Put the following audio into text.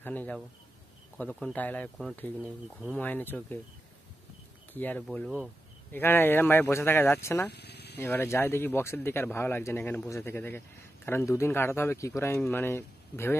এখানে যাব, কতক্ষণ টাইম লাগে কোনো ঠিক নেই, ঘুম হয় না চোখে, কি আর বলবো। এখানে এরম ভাবে বসে থাকা যাচ্ছে না। এবারে যাই দেখি বক্সের দিকে, আর ভালো লাগছে না এখানে বসে থেকে থেকে, কারণ দুদিন কাটাতে হবে কি করে আমি মানে ভেবে।